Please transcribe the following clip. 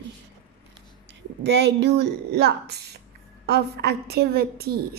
They do lots of activities.